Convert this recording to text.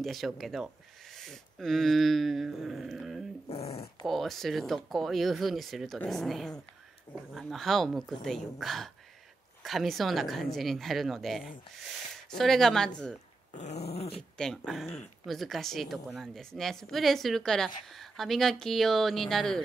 でしょうけど、こうすると、こういうふうにするとですね、歯を向くというか、噛みそうな感じになるので、それがまず一点難しいとこなんですね。スプレーするから歯磨き用になる。